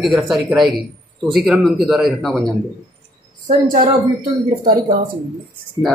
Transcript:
की गिरफ्तारी कराई गई, तो उसी क्रम में उनके द्वारा घटना को अंजाम दिया गया। सर, इन चारों अभियुक्तों की गिरफ्तारी कहाँ से हुई है?